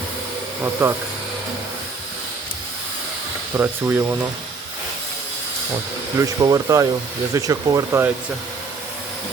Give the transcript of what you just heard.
Отак. Працює воно. От, ключ повертаю, язичок повертається.